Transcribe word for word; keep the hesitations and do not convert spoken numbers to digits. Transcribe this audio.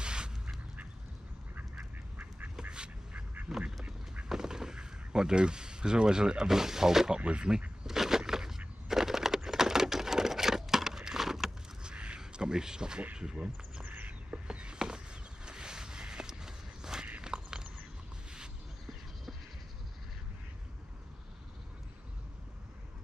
Hmm. What I do is always have a little pole pot with me. Got me stopwatch as well.